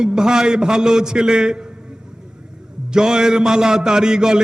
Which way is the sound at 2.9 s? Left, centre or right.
Centre.